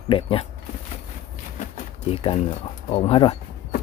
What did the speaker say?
Đẹp nha. Chỉ cần ổn hết rồi.